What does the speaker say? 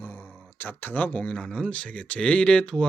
자타가 공인하는 세계 제1의